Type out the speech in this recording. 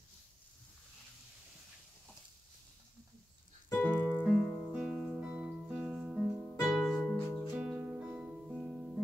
(no speech)